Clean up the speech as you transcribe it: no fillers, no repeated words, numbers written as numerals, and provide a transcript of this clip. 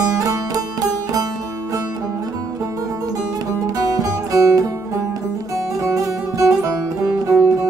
(no speech)